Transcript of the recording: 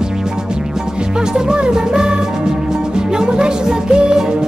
Vais-te embora, mamã, não me deixes aqui.